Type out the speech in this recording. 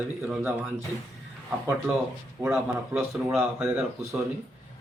రొంజా వాంచి అప్పట్లో కూడా మన కులస్తులు కూడా ఒక దగ్గర కూర్చొని.